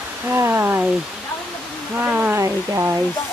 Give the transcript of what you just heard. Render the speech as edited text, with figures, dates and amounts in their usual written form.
Hi. Hi guys.